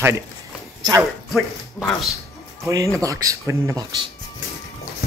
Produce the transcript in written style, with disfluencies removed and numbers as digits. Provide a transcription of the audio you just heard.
Hide it. Tower, put box. Put it in the box. Put it in the box.